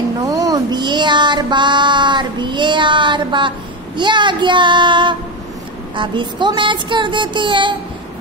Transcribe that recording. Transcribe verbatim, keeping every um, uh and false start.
No, B A R bar, B A R bar, ये आ गया। अब इसको मैच कर देती है।